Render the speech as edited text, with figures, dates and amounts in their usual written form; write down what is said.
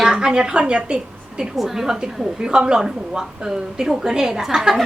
อันเนี้ยท่อนเนี้ยติดหูมีความติดหูมีความหลอนหูอ่ะเออติดหูเกินเหตุอ่ะ ใช่